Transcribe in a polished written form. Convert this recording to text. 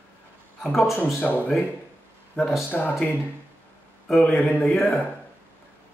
I've got some celery that I started earlier in the year.